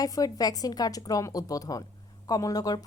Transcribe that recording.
Typhoid vaccine কার্যক্রম উদ্বোধন। কমলনগর।